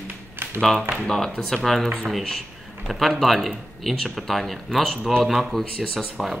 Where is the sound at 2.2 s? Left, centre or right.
Centre.